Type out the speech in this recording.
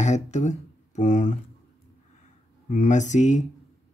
महत्वपूर्ण मसीह।